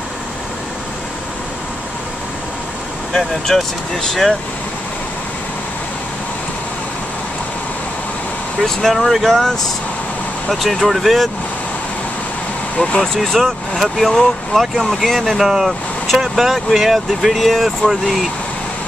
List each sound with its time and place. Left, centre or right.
3.2 s speech: centre
8.5 s speech: centre
12.7 s speech: centre
13.2 s speech: centre
15.3 s speech: centre